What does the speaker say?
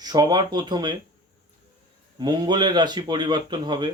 সবার প্রথমে মঙ্গলের রাশি পরিবর্তন হবে।